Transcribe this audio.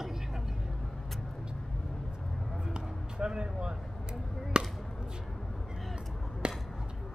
7-8-1.